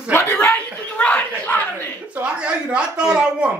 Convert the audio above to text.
Right, you right, a lot of it. So I thought I won.